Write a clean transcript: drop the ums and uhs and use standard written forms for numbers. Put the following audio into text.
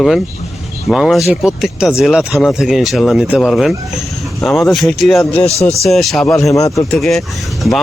বাংলাদেশের প্রত্যেকটা জেলা থানা থেকে ইনশাল্লাহ নিতে পারবেন। আমাদের ফ্যাক্টরি অ্যাড্রেস হচ্ছে সাভার হেমায়তপুর থেকে।